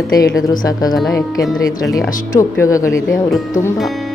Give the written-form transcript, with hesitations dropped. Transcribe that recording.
ಹೇಳಿದ್ರು ಸಾಕಾಗಲ್ಲ, ಯಾಕೆಂದರೆ ಇದರಲ್ಲಿ ಅಷ್ಟು ಉಪಯೋಗಗಳಿದೆ. ಅವರು ತುಂಬ.